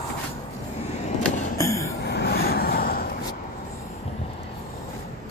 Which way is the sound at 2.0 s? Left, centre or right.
Left.